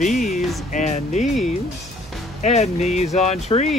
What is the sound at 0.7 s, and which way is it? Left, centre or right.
Speech, left.